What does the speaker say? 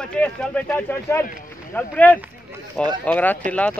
25, चल बेटा, चल चल चल प्रिंस। ओकरा चिल्ला।